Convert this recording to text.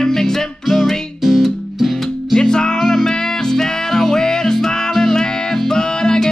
Exemplary. It's all a mask that I wear to smile and laugh, but I